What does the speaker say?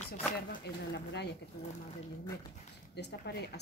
Se observa en la muralla que tuvo más de 10 metros. De esta pared.